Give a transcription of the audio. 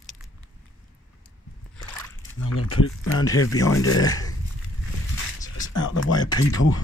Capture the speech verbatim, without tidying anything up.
And I'm going to put it round here behind here, so it's out of the way of people.